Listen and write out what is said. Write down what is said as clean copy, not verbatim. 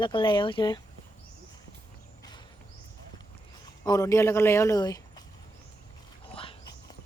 แล้วก็แล้วใช่ไหม ออกดอกเดียวแล้วก็แล้วเลย